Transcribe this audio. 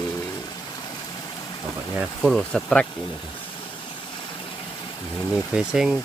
Pokoknya full strike ini guys. Mini fishing.